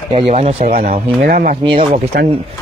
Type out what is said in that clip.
Y a llevarnos el ganado. Y me da más miedo porque están.